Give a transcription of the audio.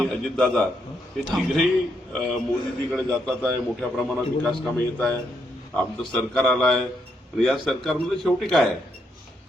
अजितदादा हे तिघही मोदीजीकडे जातात आहे. मोठ्या प्रमाणात विकास कामं येत आहे. आमचं सरकार आलं आहे आणि या सरकारमध्ये शेवटी काय आहे?